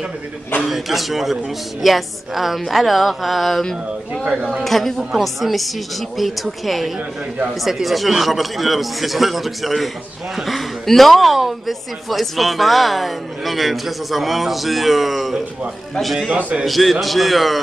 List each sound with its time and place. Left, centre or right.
0.7 s a woman's voice: centre
4.6 s a woman's voice: centre
16.3 s a man's voice: right
16.6 s a woman's voice: centre